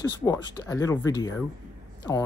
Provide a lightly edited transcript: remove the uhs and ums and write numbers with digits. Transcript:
Just watched a little video on